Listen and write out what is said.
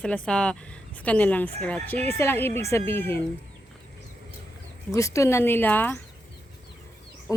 Sila sa kanilang scratch. Isa lang ibig sabihin, gusto na nila.